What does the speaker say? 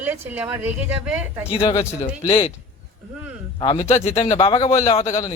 ছেলে আমার রেগে যাবে, তাই কি দরকার ছিল প্লেট? হুম। আমি তো আর যেতাম না, বাবাকে বললে আমার তো গেল।